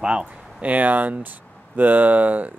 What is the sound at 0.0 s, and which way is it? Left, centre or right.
Speech, right.